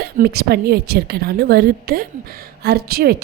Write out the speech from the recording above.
Mix பண்ணி வச்சுருக்கேன். நான் வறுத்து அரைச்சி.